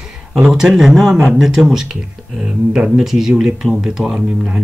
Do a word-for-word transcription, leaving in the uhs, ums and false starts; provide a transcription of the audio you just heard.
Alors حتى لهنا ما عندنا حتى مشكل. من بعد ما تيجيو les plans béton armé من عند.